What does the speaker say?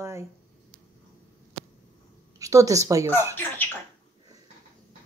Что ты споешь? Ирочка.